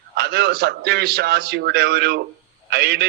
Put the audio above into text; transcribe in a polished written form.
അത് സത്യവിശ്വാസിയുടെ ഒരു